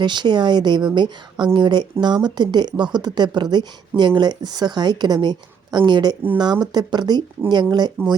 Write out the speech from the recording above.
രക്ഷയായ ദൈവമേ, അങ്ങയുടെ നാമത്തിന്റെ മഹത്വത്തെ പ്രതി ഞങ്ങളെ സഹായിക്കണമേ. അങ്ങയുടെ നാമത്തെ പ്രതി ഞങ്ങളെ.